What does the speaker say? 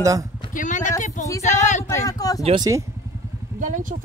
¿Quién manda que Sí sabe ocupar esa cosa? Yo sí. Ya lo enchufé.